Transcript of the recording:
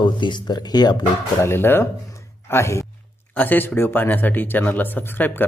34. तर हे आपलं उत्तर आलेलं आहे. असेच व्हिडिओ पाहण्यासाठी चॅनलला सबस्क्राईब करा.